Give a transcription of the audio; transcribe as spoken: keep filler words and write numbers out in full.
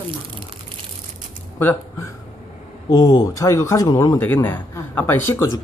보자. 오, 자, 이거 가지고 놀면 되겠네. 아빠 이거 씻어줄게.